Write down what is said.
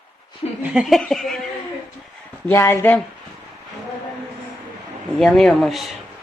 Geldim. Yanıyormuş.